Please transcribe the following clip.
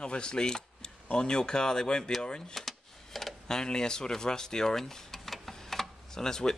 Obviously on your car they won't be orange, only a sort of rusty orange. So let's whip